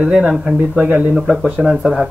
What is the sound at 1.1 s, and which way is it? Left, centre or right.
Speech, centre.